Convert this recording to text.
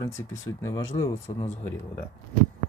Принципі, суть не важливо, все одно згоріло, да.